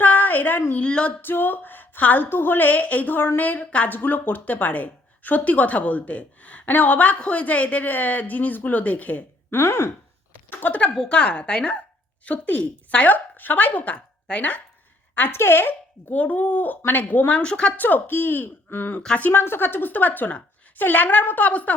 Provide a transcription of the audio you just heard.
এরা নির্লজ্জ ফালতু হলে এই ধরনের কাজগুলো করতে পারে, সত্যি কথা বলতে। মানে অবাক হয়ে যায় এদের জিনিসগুলো দেখে। কতটা বোকা, তাই না? সত্যি সায়ক, সবাই বোকা, তাই না? আজকে গরু মানে গোমাংস খাচ্ছ কি খাসি মাংস খাচ্ছ বুঝতে পারছো না, সে ল্যাংড়ার মতো অবস্থা।